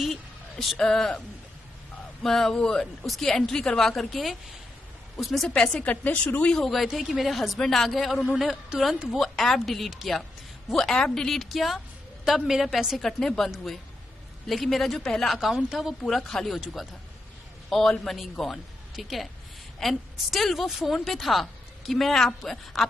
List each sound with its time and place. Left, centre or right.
0.0 s a sound: centre
0.7 s a woman's voice: centre
2.2 s a woman's voice: centre
5.5 s a woman's voice: centre
5.8 s a woman's voice: left
6.4 s a woman's voice: centre
6.9 s a woman's voice: centre
9.3 s a woman's voice: centre
11.0 s a woman's voice: centre
11.4 s a woman's voice: centre
13.2 s a woman's voice: centre
14.5 s a woman's voice: centre
16.1 s a woman's voice: centre